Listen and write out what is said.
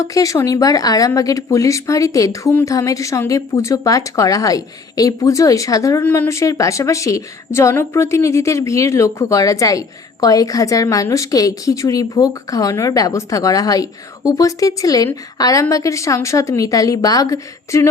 উপলক্ষে শনিবার আরামবাগের পুলিশ ফাঁড়িতে ধুমধামের সঙ্গে পুজো পাঠ করা হয়। এই পুজোয় সাধারণ মানুষের পাশাপাশি জনপ্রতিনিধিদের ভিড় লক্ষ্য করা যায়। কয়েক হাজার মানুষকে খিচুড়ি ভোগ খাওয়ানোর ব্যবস্থা করা হয়। উপস্থিত ছিলেন আরামবাগের সাংসদ মিতালি বাগ, তৃণমূল।